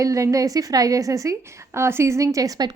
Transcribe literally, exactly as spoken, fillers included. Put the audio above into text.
రెండు వేసి ఫ్రై చేసేసి సీజనింగ్ చేసి పెట్టుకో.